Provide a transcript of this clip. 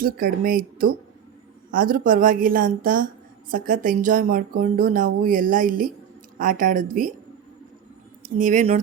ಕಡಿಮೆ ಇತ್ತು, ಆದರೂ ಪರವಾಗಿಲ್ಲ ಅಂತ ಸಖತ್ ಎಂಜಾಯ್ ಮಾಡಿಕೊಂಡು ನಾವು ಎಲ್ಲ ಇಲ್ಲಿ ಆಟ ಆಡಿದ್ವಿ. ನೀವೇ.